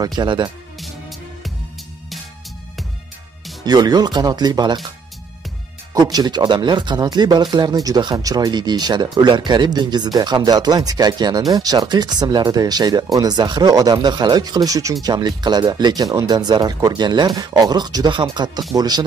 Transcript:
Keladi. Yo'l-yo'l qanotli baliq. Ko'pchilik odamlar qanotli baliqlarni juda ham chiroyli deyishadi. Ular Karib dengizida hamda Atlantika okeanini sharqiy qismlarida yashaydi. Uni zahri odamni halok qilish uchun kamlik qiladi, lekin undan zarar ko'rganlar og'riq juda ham qattiq bo'lishini.